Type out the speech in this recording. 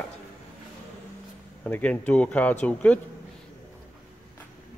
And again, door cards all good.